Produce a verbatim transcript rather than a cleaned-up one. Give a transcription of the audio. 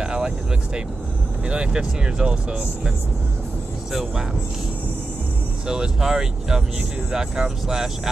I like his mixtape. He's only fifteen years old, so that's still wow. So it's probably um, youtube dot com slash.